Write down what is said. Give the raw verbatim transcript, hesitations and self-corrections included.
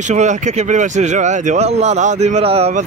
شوفوا هكا كيبان واش الجو عادي، والله العظيم راه.